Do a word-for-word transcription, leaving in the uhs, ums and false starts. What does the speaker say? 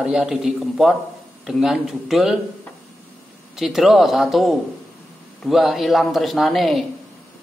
Karya Didi Kempot dengan judul Cidro satu, dua Ilang Tresnane.